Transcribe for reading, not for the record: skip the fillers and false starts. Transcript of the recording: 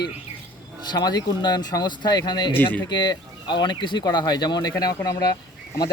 সামাজিক উন্নয়ন সংস্থা, এখান থেকে অনেক কিছুই করা হয়। যেমন এখানে এখন আমরা আমাদের।